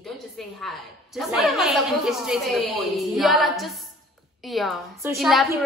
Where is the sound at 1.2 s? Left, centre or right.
Centre.